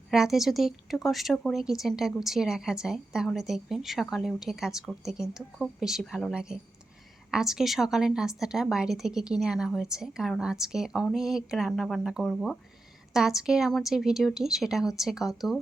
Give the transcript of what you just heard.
রাতে যদি একটু কষ্ট করে কিচেনটা গুছিয়ে রাখা যায় তাহলে দেখবেন সকালে উঠে কাজ করতে কিন্তু খুব বেশি ভালো লাগে। আজকে সকালের নাস্তাটা বাইরে থেকে কিনে আনা হয়েছে, কারণ আজকে অনেক রান্না বান্না করব। তো আজকের আমার যে ভিডিওটি সেটা হচ্ছে গত